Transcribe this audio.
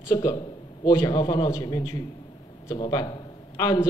这个我想要放到前面去，怎么办？按。